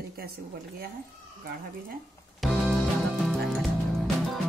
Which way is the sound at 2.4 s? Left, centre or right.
Centre.